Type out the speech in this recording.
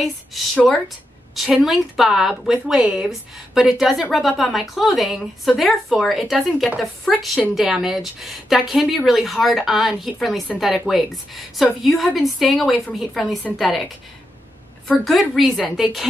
Short chin length bob with waves, but it doesn't rub up on my clothing, so therefore it doesn't get the friction damage that can be really hard on heat-friendly synthetic wigs. So if you have been staying away from heat-friendly synthetic, for good reason, they